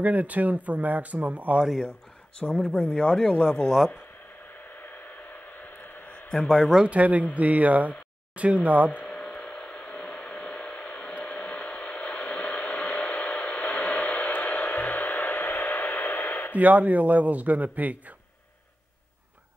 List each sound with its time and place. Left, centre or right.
0.0 s speech: right
2.7 s speech: left
4.8 s a sound: left
6.3 s speech: centre
6.9 s speech: right
9.0 s a sound: left
11.2 s hair dryer: left
16.5 s speech: right